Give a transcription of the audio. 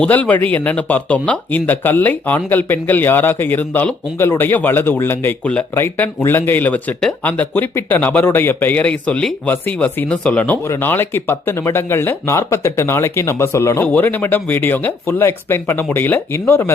முதல் வழி என்னன்னு பார்த்தோம்னா, இந்த கல்லை ஆண்கள் பெண்கள் யாராக இருந்தாலும் உங்களுடைய வலது உள்ளங்கைக்குள்ள ரைட் ஹேண்ட் உள்ளங்கையில வச்சுட்டு அந்த குறிப்பிட்ட நபருடைய பெயரை சொல்லி வசி வசின்னு சொல்லணும். ஒரு நாளைக்கு 10 நிமிடங்கள்னு 48 நாளைக்கு நம்ம சொல்லணும். ஒரு நிமிடம் வீடியோங்க, ஃபுல்லா எக்ஸ்பிளைன் பண்ண முடியல. இன்னொரு